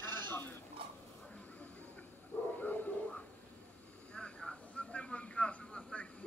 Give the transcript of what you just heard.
Du-te, mă, în casă, mă, stai cu